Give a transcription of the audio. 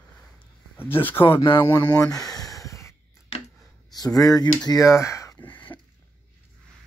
I just called 911. Severe UTI.